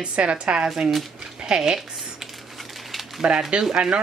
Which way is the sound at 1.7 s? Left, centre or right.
Centre.